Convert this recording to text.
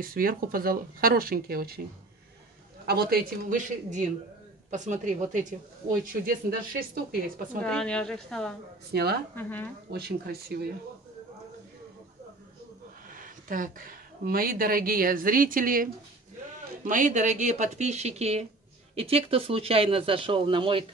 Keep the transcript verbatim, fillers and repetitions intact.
Сверху позол... Хорошенькие очень. А вот эти выше, Дин, посмотри, вот эти. Ой, чудесно. Даже шесть штук есть, посмотри. Да, я уже их сняла. Сняла? Угу. Очень красивые. Так, мои дорогие зрители, мои дорогие подписчики и те, кто случайно зашел на мой